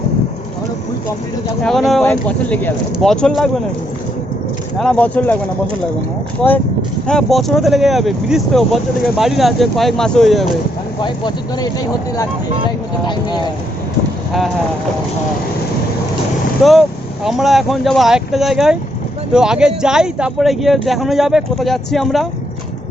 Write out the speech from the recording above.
এখনো full complete হতে এখনো কয়েক বছর লেগে যাবে। বছর লাগবে না? না না, বছর লাগবে না, বছর লাগবে না, কয়েক, হ্যাঁ বছর হতে লেগে যাবে। ব্রিজ তো বছর লেগে, বাড়ি না যে কয়েক মাস হয়ে যাবে। কারণ কয়েক বছর ধরে এটাই হতে লাগছে, এটাই হতে টাইম লেগে যাচ্ছে। হ্যাঁ হ্যাঁ হ্যাঁ হ্যাঁ। তো আমরা এখন যাবো আরেকটা জায়গায়, তো আগে যাই, তারপরে গিয়ে দেখানো যাবে কোথায় যাচ্ছি আমরা।